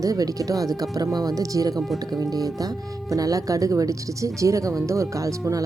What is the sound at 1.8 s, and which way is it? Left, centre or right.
Speech, centre.